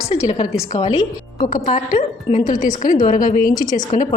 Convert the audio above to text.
జీలకర్ర తీసుకోవాలి. ఒక పార్ట్ మెంతులు తీసుకొని దోరగా వేయించి చేసుకున్న.